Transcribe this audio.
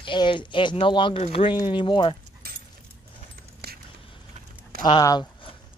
It's no longer green anymore.